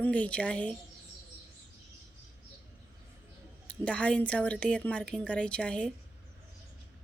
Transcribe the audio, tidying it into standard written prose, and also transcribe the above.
घ्यायची आहे. 10 इंचावरती एक मार्किंग करायची आहे.